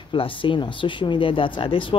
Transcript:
People are saying on social media that Adesua